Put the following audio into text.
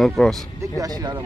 Of course. Take that shit out of.